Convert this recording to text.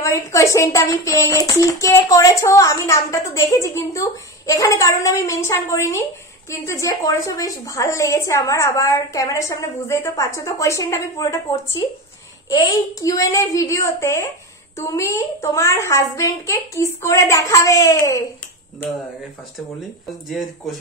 Favourite কোয়েশ্চেনটা আমি পেয়ে গেছি। কে করেছো আমি নামটা তো দেখেছি, কিন্তু এখানে কারণ আমি মেনশন করিনি, কিন্তু যে করেছো বেশ ভালো লেগেছে আমার। আবার ক্যামেরার সামনে বুঝতেই তো পারছো। তো কোয়েশ্চেনটা আমি পুরোটা পড়ছি। এই কিউএনএ ভিডিওতে তুমি তোমার হাজবেন্ডকে কিস করে দেখাবে। দাদা, আগে ফার্স্টে বলি যে।